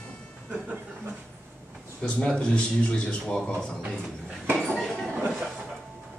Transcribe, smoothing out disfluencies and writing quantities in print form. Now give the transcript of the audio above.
Because Methodists usually just walk off and leave.